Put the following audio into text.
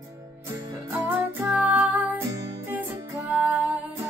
For our God is a God.